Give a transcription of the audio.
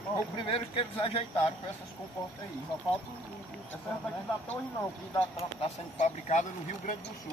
Foi o primeiro que eles ajeitaram com essas comportas aí. Só falta essa daqui da torre não, que está sendo fabricada no Rio Grande do Sul.